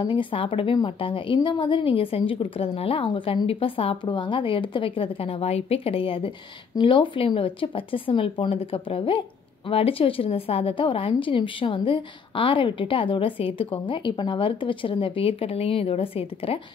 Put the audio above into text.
குழந்தைங்க சாப்பிடவே மாட்டாங்க. இந்த மாதிரி நீங்கள் செஞ்சு கொடுக்குறதுனால அவங்க கண்டிப்பாக சாப்பிடுவாங்க. அதை எடுத்து வைக்கிறதுக்கான வாய்ப்பே கிடையாது. லோ ஃப்ளேமில் வச்சு பச்சை ஸ்மெல் போனதுக்கப்புறமே வடித்து வச்சுருந்த சாதத்தை ஒரு 5 நிமிஷம் வந்து ஆற விட்டுட்டு அதோட சேர்த்துக்கோங்க. இப்போ நான் வறுத்து வச்சுருந்த வேர்க்கடலையும் இதோட சேர்த்துக்கிறேன்.